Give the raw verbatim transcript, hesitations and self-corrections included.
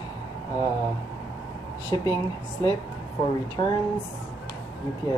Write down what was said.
Uh, shipping slip for returns, U P S.